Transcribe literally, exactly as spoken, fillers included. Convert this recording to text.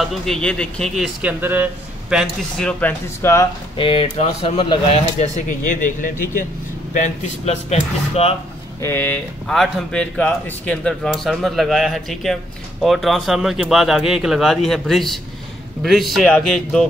दूं कि ये देखें कि इसके अंदर पैंतीस जीरो पैंतीस का ट्रांसफार्मर लगाया है, जैसे कि ये देख लें, ठीक है, पैंतीस प्लस पैंतीस का आठ एम्पेयर का इसके अंदर ट्रांसफार्मर लगाया है, ठीक है। और ट्रांसफार्मर के बाद आगे एक लगा दी है ब्रिज, ब्रिज से आगे दो।